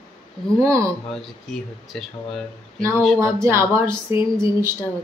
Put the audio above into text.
ঘুমো। ভাবছি কি হচ্ছে সবার। না, ও ভাবছে আবার সেম জিনিসটা।